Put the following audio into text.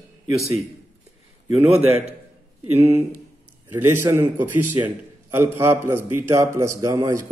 You see, you know that in relation and coefficient, alpha plus beta plus gamma is